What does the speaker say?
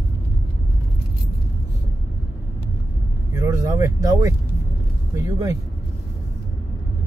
Your road is that way. That way. Where you going?